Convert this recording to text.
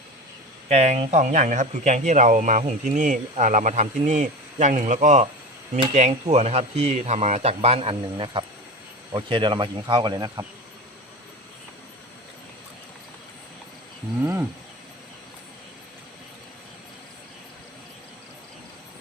แกงสองอย่างนะครับ คือแกงที่เรามาหุงที่นี่เรามาทำที่นี่อย่างหนึ่งแล้วก็มีแกงถั่วนะครับ ที่ทำมาจากบ้านอันหนึ่งนะครับ โอเค เดี๋ยวเรามากินข้าวกันเลยนะครับ